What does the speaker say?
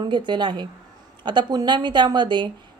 घेतलेलं आहे. आता पुन्हा मी त्यामध्ये